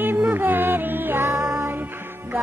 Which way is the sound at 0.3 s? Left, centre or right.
Right.